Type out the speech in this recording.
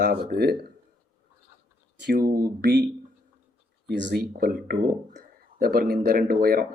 அதாவது QB is equal to, இதை பாருங்க, இந்த ரெண்டு உயரம்.